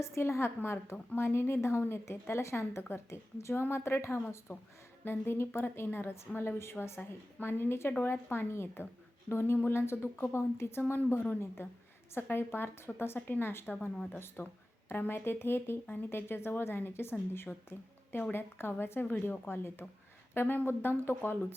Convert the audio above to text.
तिला हाक मारतो. मानिनी धावून येते, त्याला शांत करते. जीवा मात्र ठाम असतो. नंदिनी परत येणारच, मला विश्वास आहे. मानिनीच्या डोळ्यात पाणी येतं. दोन्ही मुलांचं दुःख पाहून तिचं मन भरून येतं. सकाळी पार्थ स्वतःसाठी नाश्ता बनवत असतो. रम्या तेथे येते आणि त्याच्याजवळ जाण्याची संधी शोधते. तेवढ्यात काव्याचा व्हिडिओ कॉल येतो. रम्या मुद्दाम तो कॉल.